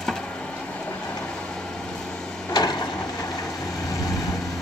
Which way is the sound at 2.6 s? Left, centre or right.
Left.